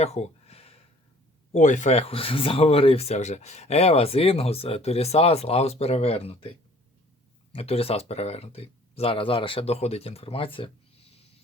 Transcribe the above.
Феху. Ой, Феху, заговорився вже. Евас, Інгус, Турісас, Лагус перевернутий. Турісас перевернутий. Зараз, зараз ще доходить інформація.